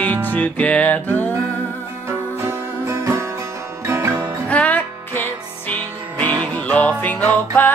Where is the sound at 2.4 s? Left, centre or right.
Right.